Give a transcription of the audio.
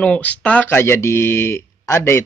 Stuck aja di ada.